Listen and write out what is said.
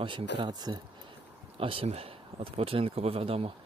8 pracy, 8 odpoczynku, bo wiadomo.